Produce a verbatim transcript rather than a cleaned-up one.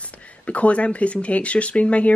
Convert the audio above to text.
Because I'm putting texture spray in my hair.